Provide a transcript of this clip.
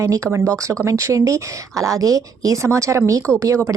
Comment బాక్స్లో comment చేయండి. అలాగే ఈ సమాచారం మీకు ఉపయోగపడి.